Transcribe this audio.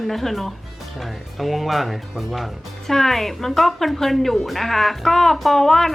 นะเธอเนาะ ใช่ ต้องว่างๆไง คนว่าง ใช่ มันก็เพลินๆอยู่นะคะ ก็ปอว่า